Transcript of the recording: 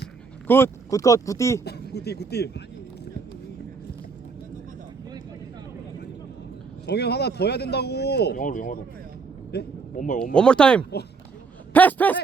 Good, good cut, good D. Good D, good D. 정현 하나 더 해야 된다고. 영어로 영어로. 예? One more, one more. One more time. 패스, 패스.